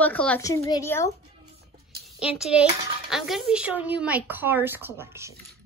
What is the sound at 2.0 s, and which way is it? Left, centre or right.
A child's voice, centre.